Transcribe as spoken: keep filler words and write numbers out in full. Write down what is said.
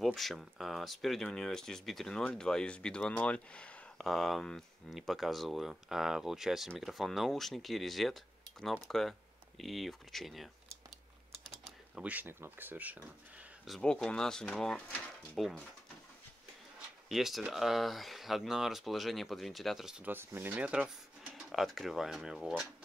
В общем, а, спереди у него есть U S B три ноль, два U S B два ноль, не показываю. А, получается, микрофон, наушники, резет, кнопка и включение. Обычные кнопки совершенно. Сбоку у нас у него бум. Есть а, одно расположение под вентилятор сто двадцать миллиметров. Открываем его.